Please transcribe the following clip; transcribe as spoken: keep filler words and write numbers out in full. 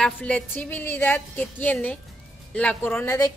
La flexibilidad que tiene la corona de